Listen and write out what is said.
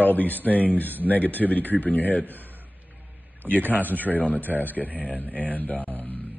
All these things, negativity creep in your head. You concentrate on the task at hand. And